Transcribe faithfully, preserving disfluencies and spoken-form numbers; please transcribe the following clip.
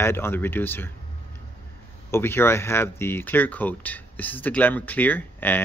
Add on the reducer. Over here I have the clear coat. This is the Glamour Clear, and